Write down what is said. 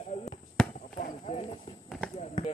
Up on the.